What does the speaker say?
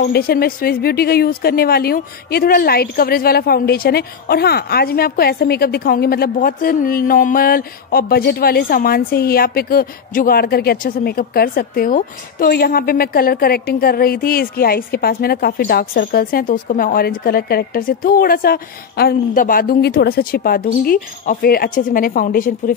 Foundation मैं Swiss beauty का use करने वाली हूँ। ये थोड़ा लाइट कवरेज वाला फाउंडेशन है। और हाँ, आज मैं आपको ऐसा मेकअप दिखाऊंगी, मतलब बहुत नॉर्मल और बजट वाले सामान से ही आप एक जुगाड़ करके अच्छा सा मेकअप कर सकते हो। तो यहाँ पे मैं कलर करेक्टिंग कर रही थी। इसकी आईज़ के पास में ना काफ़ी डार्क सर्कल्स हैं, तो उसको मैं orange colour corrector से थोड़ा सा दबा दूंगी, थोड़ा सा छिपा दूंगी। और फिर अच्छे से मैंने फाउंडेशन पूरे